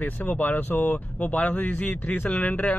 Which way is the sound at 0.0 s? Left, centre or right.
Left.